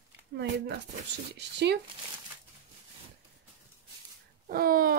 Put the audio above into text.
Na 11:30. O,